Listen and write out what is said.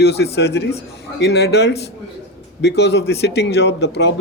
Scoliosis surgeries. In adults, because of the sitting job, the problem.